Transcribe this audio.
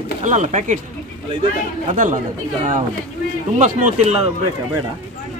ಅಲ್ಲ ಅಲ್ಲ, ಪ್ಯಾಕೆಟ್ ಅದಲ್ಲ, ಅದಲ್ಲ. ಹೌದು, ತುಂಬ ಸ್ಮೂತ್ ಇಲ್ಲ, ಬೇಕಾ ಬೇಡ.